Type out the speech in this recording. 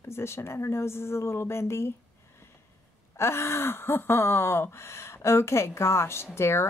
Position, and her nose is a little bendy. Oh, okay, gosh, dare